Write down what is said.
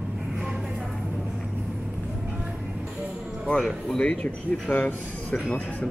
Olha, o leite aqui tá, nossa,